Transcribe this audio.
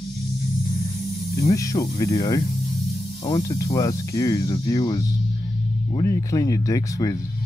In this short video, I wanted to ask you, the viewers, what do you clean your decks with?